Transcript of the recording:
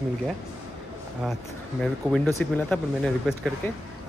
मिल गया। मेरे को विंडो सीट मिला था, पर मैंने रिक्वेस्ट करके।